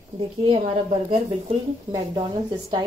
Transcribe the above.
देखिए हमारा बर्गर बिल्कुल मैकडोनल्ड्स स्टाइल।